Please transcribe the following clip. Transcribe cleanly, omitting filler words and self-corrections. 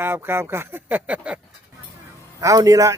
ครับ ครับ ครับ เอานี่ละ